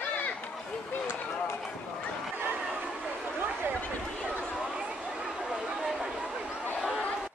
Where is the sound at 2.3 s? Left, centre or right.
Right.